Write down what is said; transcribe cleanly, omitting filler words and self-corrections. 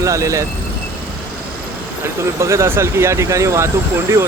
आलेले आहेत आणि तुम्ही बघत असाल की या ठिकाणी वाहतूक कोंडी होत.